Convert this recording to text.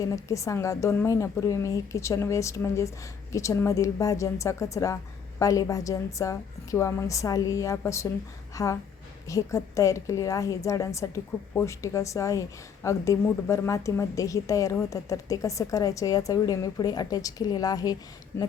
ते नक्की सांगा. 2 महिन्यापूर्वी मी ही किचन वेस्ट म्हणजेच किचनमधील भाज्यांचा कचरा, पालेभाज्यांचा किंवा मग साली यापासून हे खत तयार केलेलं आहे. झाडांसाठी खूप पौष्टिक असं आहे. अगदी मूठभर मातीमध्येही तयार होतं. तर ते कसं करायचं याचा व्हिडिओ मी पुढे अटॅच केलेला आहे.